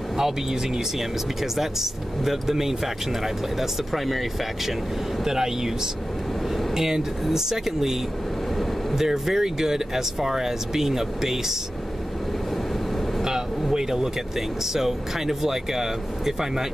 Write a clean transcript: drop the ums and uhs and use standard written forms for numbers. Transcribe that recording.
I'll be using UCM is because that's the main faction that I play. That's the primary faction that I use. And secondly, they're very good as far as being a base way to look at things. So kind of like if I might